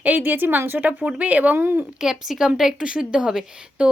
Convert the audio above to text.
এই দিয়েছি, মাংসটা ফুটবে এবং ক্যাপসিকামটা একটু সিদ্ধ হবে। তো।